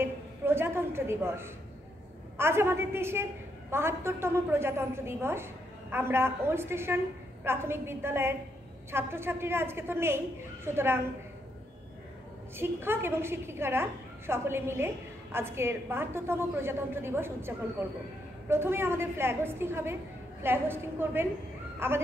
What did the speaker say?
প্রজাতন্ত্র দিবস। আজ আমাদের দেশের ৭২তম প্রজাতন্ত্র দিবস। আমরা ওল্ড স্টেশন প্রাথমিক বিদ্যালয়ের ছাত্রছাত্রীরা আজকে তো নেই, সুতরাং শিক্ষক এবং শিক্ষিকারা সকলে মিলে আজকের ৭২তম প্রজাতন্ত্র দিবস উদযাপন করব। প্রথমে আমাদের ফ্ল্যাগ হোস্টিং হবে। ফ্ল্যাগ হোস্টিং করবেন আমাদের।